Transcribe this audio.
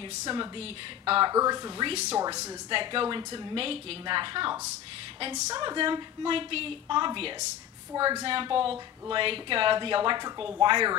Some of the earth resources that go into making that house. And some of them might be obvious. For example, like the electrical wiring.